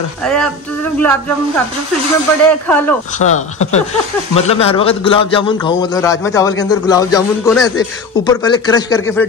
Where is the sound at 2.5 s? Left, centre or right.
Centre.